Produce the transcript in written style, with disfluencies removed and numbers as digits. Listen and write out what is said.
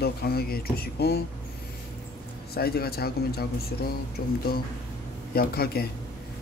더 강하게 해주시고, 사이즈가 작으면 작을수록 좀 더 약하게.